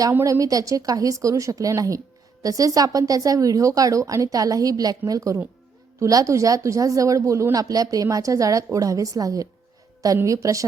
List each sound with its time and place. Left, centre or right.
0.3 s speech: right